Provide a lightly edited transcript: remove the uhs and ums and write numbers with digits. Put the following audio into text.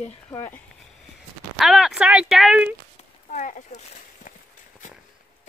Yeah, alright. I'm upside down. Alright, let's go.